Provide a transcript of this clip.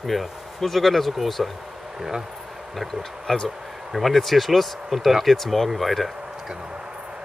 Mehr. Muss sogar nicht so groß sein. Ja. Na gut, also, wir machen jetzt hier Schluss und dann geht's morgen weiter. Genau.